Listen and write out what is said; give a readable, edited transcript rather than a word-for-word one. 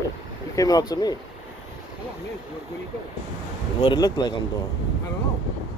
You came out to me. Come on, man. What are you doing? What it looked like I'm doing? I don't know.